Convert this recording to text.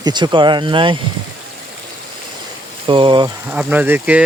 কিছু করার নাই। তো আপনাদেরকে।